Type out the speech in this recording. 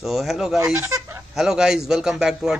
So hello guys, welcome back to our.